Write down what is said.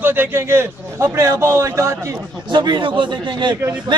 को देखेंगे, अपने आबा अजदाद की ज़मीनों को देखेंगे।